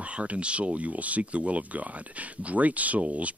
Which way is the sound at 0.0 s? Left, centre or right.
Right.